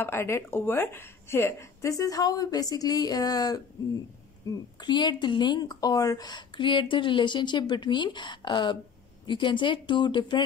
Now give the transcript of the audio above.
Added over here. This is how we basically create the link or create the relationship between you can say two different.